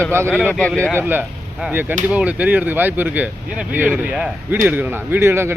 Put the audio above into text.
பார்க்குறீங்களோ பார்க்கலையோ தெரியல. நீங்கள் கண்டிப்பாக உங்களுக்கு தெரியறதுக்கு வாய்ப்பு இருக்குது. வீடியோ எடுக்கிறேன் நான். வீடியோலாம்.